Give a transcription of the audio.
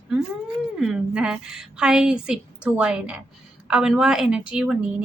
นะไพ่10ถ้วยนะเอาเป็นว่า energy วันนี้